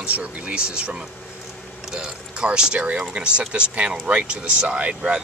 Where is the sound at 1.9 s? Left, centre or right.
Centre.